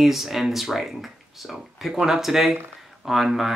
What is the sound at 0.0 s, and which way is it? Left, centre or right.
Speech, centre.